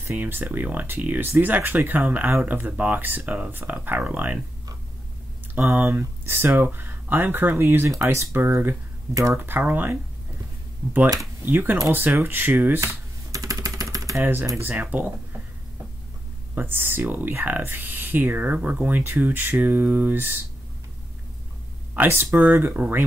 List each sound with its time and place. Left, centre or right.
0.1 s speech: right
5.6 s speech: right
7.5 s speech: right
9.1 s speech: right
9.4 s speech: right
11.4 s speech: right
12.8 s typing: right
14.6 s speech: right
16.5 s speech: right
21.9 s speech: right